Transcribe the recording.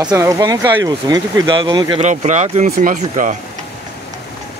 Para não cair, Russo. Muito cuidado para não quebrar o prato e não se machucar.